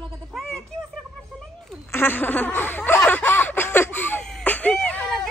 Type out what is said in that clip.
Lo que te pague aquí vas a ir a comprar su leña.